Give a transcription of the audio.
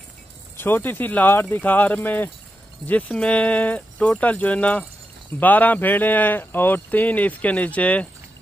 छोटी सी लाट दिखा रहे में, जिसमें टोटल जो है ना 12 भेड़ें हैं और 3 इसके नीचे।